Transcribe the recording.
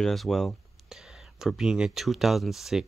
As well for being a 2006.